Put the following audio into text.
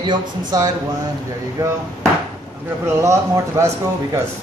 Yolks inside, one, there you go. I'm gonna put a lot more Tabasco because